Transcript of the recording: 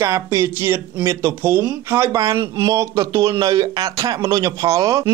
ការពារជាតិមាតុភូមិ ហើយបានមកទទួលនៅអត្ថមនុញ្ញផល។